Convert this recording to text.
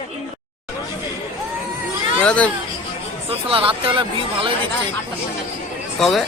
মেলাতে তোর শালা রাত্রেবেলা ভিউ ভালোই দিচ্ছে। তবে।